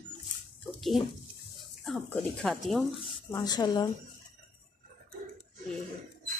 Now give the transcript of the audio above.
Okay, आपको दिखाती हूँ माशाल्लाह। ये।